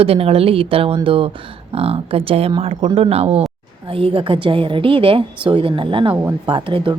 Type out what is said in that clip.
ದಿನಗಳಲ್ಲಿ ಈ ಥರ ಒಂದು ಕಜ್ಜಾಯ ಮಾಡಿಕೊಂಡು ನಾವು ಈಗ ಕಜ್ಜಾಯ ರೆಡಿ ಇದೆ. ಸೊ ಇದನ್ನೆಲ್ಲ ನಾವು ಒಂದು ಪಾತ್ರೆ ದೊಡ್ಡ.